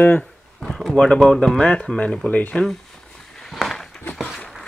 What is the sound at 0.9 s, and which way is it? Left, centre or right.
Speech, centre.